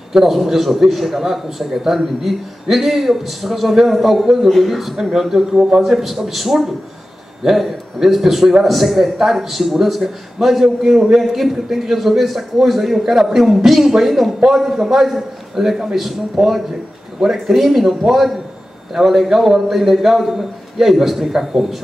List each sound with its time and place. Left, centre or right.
0.1 s a man's voice: centre
5.5 s a man's voice: centre
5.9 s a man's voice: centre